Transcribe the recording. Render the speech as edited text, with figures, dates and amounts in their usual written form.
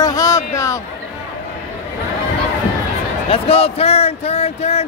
A hug now. Let's go, turn, turn, turn.